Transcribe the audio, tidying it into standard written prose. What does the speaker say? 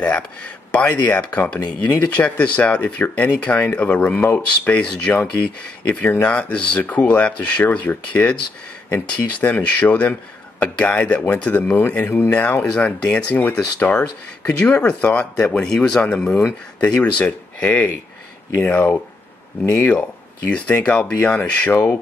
App by the app company. You need to check this out if you're any kind of a remote space junkie. If you're not, this is a cool app to share with your kids and teach them and show them a guy that went to the moon and who now is on Dancing with the Stars. Could you ever thought that when he was on the moon that he would have said, hey, you know, Neil, do you think I'll be on a show